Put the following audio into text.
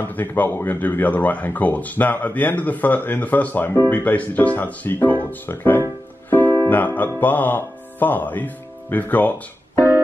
To think about what we're going to do with the other right hand chords. Now, at the end of in the first line, we basically just had C chords, okay? Now, at bar 5, we've got.